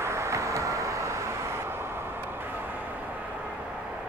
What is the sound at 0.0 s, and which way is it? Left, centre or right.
Vehicle, right.